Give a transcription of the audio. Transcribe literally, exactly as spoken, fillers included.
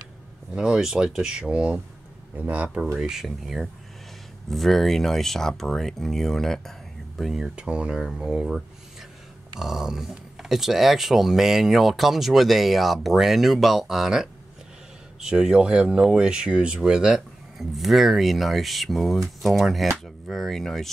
And I always like to show them in operation here. Very nice operating unit. You bring your tone arm over. Um, it's an actual manual. It comes with a uh, brand new belt on it, so you'll have no issues with it. Very nice, smooth. Thorn has a very nice